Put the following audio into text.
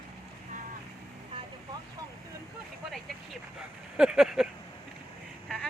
ถ้าเจ้าของช่องตื่นคือสิบ่ได้จะคลิป ถ้า